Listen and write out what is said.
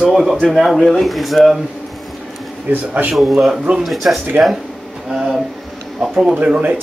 So all we've got to do now really is I shall run the test again. I'll probably run it.